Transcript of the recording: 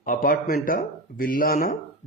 అపార్ట్మెంటా, విల్లానా,